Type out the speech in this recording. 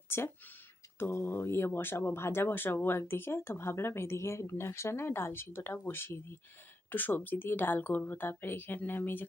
হচ্ছে। তো ইয়ে বসাবো, ভাজা বসাবো একদিকে। তো ভাবলাম এদিকে ইন্ডাকশানে ডাল সিদ্ধটা বসিয়ে দিই, একটু সবজি দিয়ে ডাল করবো। তারপরে এখানে আমি যে।